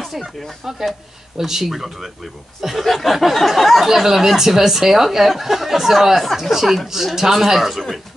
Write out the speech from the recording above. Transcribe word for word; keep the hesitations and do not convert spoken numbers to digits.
Yeah. Okay. Well, she We got to that level. Level of intimacy. Okay. So uh, she, Tom had As far as it went.